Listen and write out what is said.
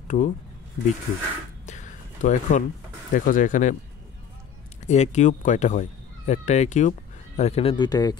Two B cube. তো এখন দেখো যে এখানে এ কিউব কয়টা হয়? একটা এ কিউব আর এখানে দুইটা এ।